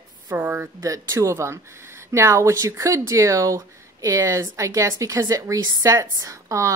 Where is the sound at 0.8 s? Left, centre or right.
Right.